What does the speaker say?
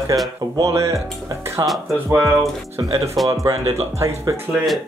Like a wallet, a cup as well, some Edifier branded like paper clip.